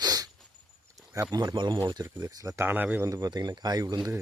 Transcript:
வேப்ப மரமெல்லாம் முளைச்சிருக்குது. சில தானாகவே வந்து பார்த்திங்கன்னா காய் விழுந்து.